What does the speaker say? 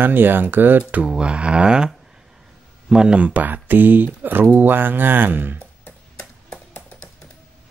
Yang kedua, menempati ruangan.